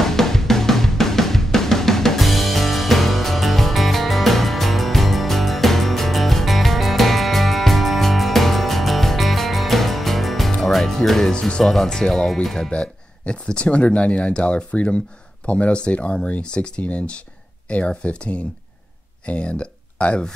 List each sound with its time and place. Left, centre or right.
0.0 s music: centre
10.5 s speech: centre